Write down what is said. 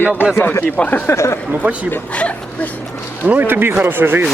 Облизав, типа. Ну, спасибо. Ну і тобі хорошої житті.